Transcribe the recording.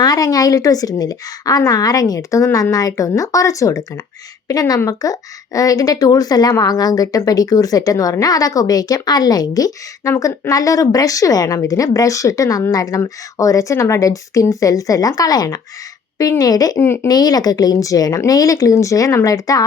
നാരങ്ങ അതിലിട്ട് വെച്ചിരുന്നില്ലേ, ആ നാരങ്ങ എടുത്തൊന്ന് നന്നായിട്ടൊന്ന് ഉരച്ചു കൊടുക്കണം. പിന്നെ നമുക്ക് ഇതിന്റെ ടൂൾസ് എല്ലാം വാങ്ങാൻ കിട്ടും. പെഡിക്യൂർ സെറ്റ് എന്ന് പറഞ്ഞാൽ അതൊക്കെ ഉപയോഗിക്കാം. അല്ലെങ്കിൽ നമുക്ക് നല്ലൊരു ബ്രഷ് വേണം. ഇതിന് ബ്രഷ് ഇട്ട് നന്നായിട്ട് നമ്മൾ ഉരച്ച് നമ്മുടെ dead skin cells എല്ലാം കളയണം. പിന്നീട് നെയിലൊക്കെ ക്ലീൻ ചെയ്യണം. നെയിൽ ക്ലീൻ ചെയ്യാൻ നമ്മളെടുത്ത.